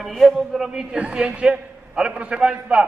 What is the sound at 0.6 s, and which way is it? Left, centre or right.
A man's voice, centre.